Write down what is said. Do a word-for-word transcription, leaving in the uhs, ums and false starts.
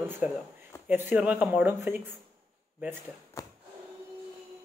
कर जाओ। S C Verma का modern physics best है।